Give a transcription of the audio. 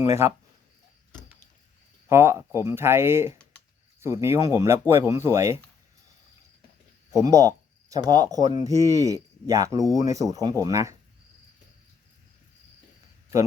เลยครับ เพราะผมใช้ สูตรนี้ของผมแล้วกล้วยผมสวย ผมบอกเฉพาะคนที่อยากรู้ในสูตรของผมนะ ส่วน